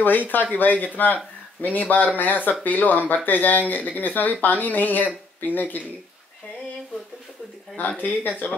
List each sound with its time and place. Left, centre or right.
0.3 s speech: left
8.0 s speech: left